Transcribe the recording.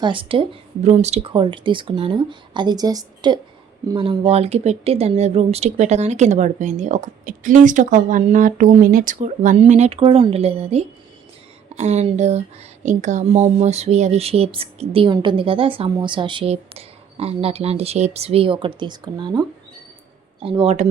First broom stick holder తీసుకున్నాను. అది just మనం వాల్కి పెట్టి దాని మీద బ్రూమ్ స్టిక్ పెట్టగానే కింద పడిపోయింది. ఒక అట్లీస్ట్ ఒక 1 or 2 minutes, 1 minute కూడా ఉండలేదు అది. అండ్ ఇంకా మోమోస్వి అవి షేప్స్ది ఉంటుంది కదా, సమోసా షేప్ అండ్ అట్లాంటి షేప్స్వి ఒకటి తీసుకున్నాను. And water.